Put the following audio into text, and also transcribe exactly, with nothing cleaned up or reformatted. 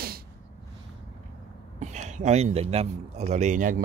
Na mindegy, nem az a lényeg.